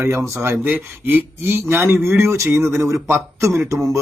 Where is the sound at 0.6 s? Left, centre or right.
Right.